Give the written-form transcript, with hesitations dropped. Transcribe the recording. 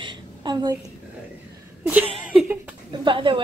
I'm like, by the way.